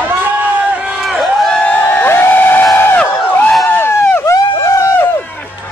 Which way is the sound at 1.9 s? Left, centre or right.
Left.